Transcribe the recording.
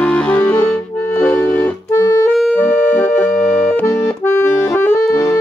(no speech)